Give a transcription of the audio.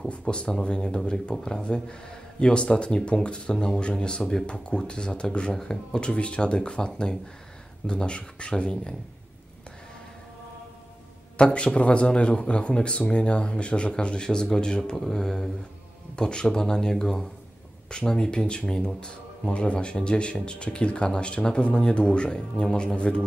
Postanowienie dobrej poprawy. I ostatni punkt to nałożenie sobie pokuty za te grzechy, oczywiście adekwatnej do naszych przewinień. Tak przeprowadzony rachunek sumienia, myślę, że każdy się zgodzi, że potrzeba na niego przynajmniej 5 minut, może właśnie 10 czy kilkanaście, na pewno nie dłużej, nie można wydłużyć.